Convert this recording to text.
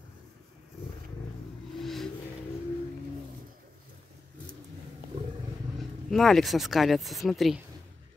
На Алекса скалятся, смотри.